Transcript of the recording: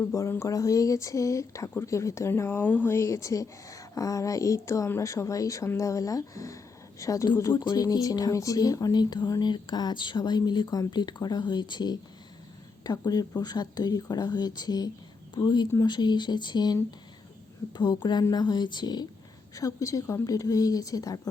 বরণ করা হয়ে গেছে, ঠাকুরকে ভেতরে নেওয়াও হয়ে গেছে। আর এই তো আমরা সবাই সন্ধ্যাবেলা সাজুগুজু করে নিচে নেমেছি। অনেক ধরনের কাজ সবাই মিলে কমপ্লিট করা হয়েছে। ঠাকুরের প্রসাদ তৈরি করা হয়েছে, পুরোহিত মশাই এসেছেন, ভোগ রান্না হয়েছে, সব কিছুই কমপ্লিট হয়ে গেছে। তারপর।